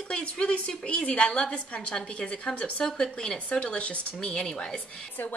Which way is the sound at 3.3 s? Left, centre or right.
Left.